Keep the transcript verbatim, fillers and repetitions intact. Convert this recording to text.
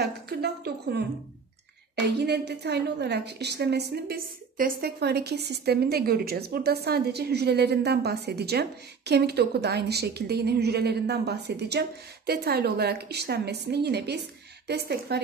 Kıkırdak dokunun yine detaylı olarak işlemesini biz destek ve hareket sisteminde göreceğiz. Burada sadece hücrelerinden bahsedeceğim. Kemik doku da aynı şekilde yine hücrelerinden bahsedeceğim. Detaylı olarak işlenmesini yine biz destek ve